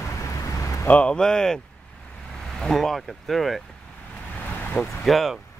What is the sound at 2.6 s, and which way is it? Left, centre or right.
Speech, centre.